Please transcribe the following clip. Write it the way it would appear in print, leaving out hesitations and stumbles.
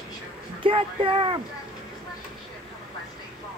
Get them!